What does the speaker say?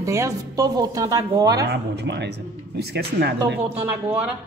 10, tô voltando agora. Ah, bom demais, né? Não esquece nada, né? Tô voltando agora.